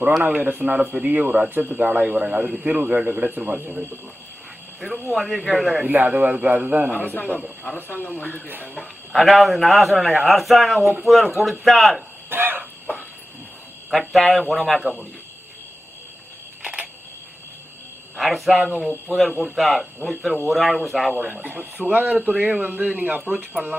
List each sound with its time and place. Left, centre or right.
0.6 s speech: centre
0.9 s speech: right
3.5 s speech: centre
4.8 s speech: centre
5.8 s speech: right
6.9 s speech: left
9.1 s speech: centre
12.3 s chicken: right
13.9 s speech: centre
18.2 s speech: centre
21.4 s speech: right